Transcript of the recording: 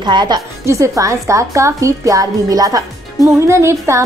दिखाया था, जिसे फैंस का काफी प्यार भी मिला था। मोहिना ने।